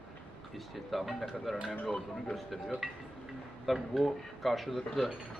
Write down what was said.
İstihdamın ne kadar önemli olduğunu gösteriyor. Tabii bu karşılıklı.